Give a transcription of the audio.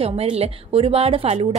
ചുമരിൽ ഒരുപാട് ഫലൂഡ